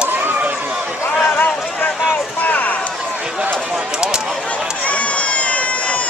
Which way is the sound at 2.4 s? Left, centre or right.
Left.